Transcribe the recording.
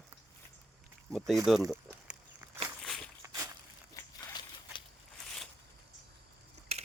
ಮತ್ತು ಇದೊಂದು.